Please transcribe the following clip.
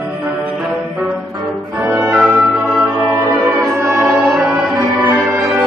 (no speech)